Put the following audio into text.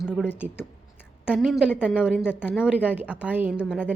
ಮುಡುಗುಡುತ್ತಿತ್ತು. ತನ್ನಿಂದಲೇ ತನ್ನವರಿಂದ ತನ್ನವರಿಗಾಗಿ ಅಪಾಯ ಎಂದು ಮನದಲ್ಲಿ.